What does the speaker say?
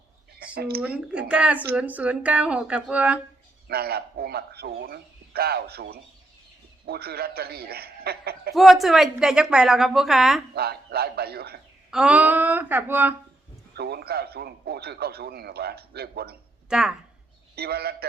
090 096ค่ะปู่ นั่นล่ะปู่มัก 090 ปู่ซื้อลอตเตอรี่เลย ปู่ซื้อไว้ได้จักใบแล้วครับปู่คะ หลายหลายใบอยู่ อ๋อ ค่ะปู่ 090 ปู่ซื้อ 90 หรือว่าเลขบน จ้า ที่ว่าลอตเตอ